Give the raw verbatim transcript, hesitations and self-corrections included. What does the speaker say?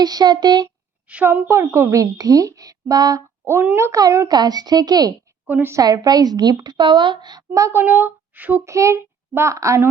সাথে সম্পর্ক বৃদ্ধি বা অন্য কারোর কাছ থেকে কোনো সারপ্রাইজ গিফট পাওয়া বা কোনো সুখের বা আনন্দ।